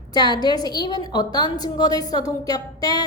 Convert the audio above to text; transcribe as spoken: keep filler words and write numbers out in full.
자, there's even 어떤 증거도 있어. 동격 that.